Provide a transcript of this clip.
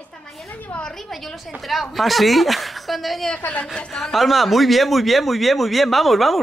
Esta mañana llevaba arriba, yo los he entrado. ¿Ah, sí? Cuando venía a dejar las niñas estaban Alma, muy bien, muy bien, muy bien, muy bien. Vamos, vamos.